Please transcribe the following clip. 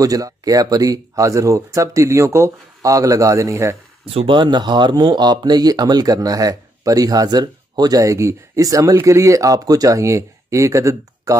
को जला के परी हाजिर हो। सब तीलियों को आग लगा देनी है। सुबह नहार मुँह आपने ये अमल करना है, परी हाजिर हो जाएगी। इस अमल के लिए आपको चाहिए एक अदद।